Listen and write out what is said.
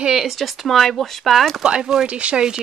Here is just my wash bag, but I've already showed you.